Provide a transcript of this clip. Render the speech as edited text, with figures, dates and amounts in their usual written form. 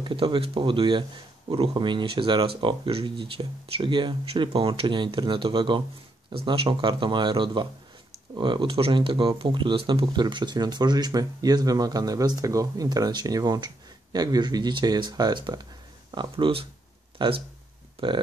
Pakietowych spowoduje uruchomienie się zaraz, o, już widzicie, 3G, czyli połączenia internetowego z naszą kartą Aero 2. Utworzenie tego punktu dostępu, który przed chwilą tworzyliśmy, jest wymagane, bez tego internet się nie włączy. Jak już widzicie, jest HSP A+, HSP.